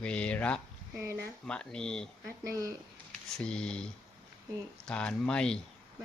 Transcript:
เวระ เวนะ มณี มณี สี่ การไม่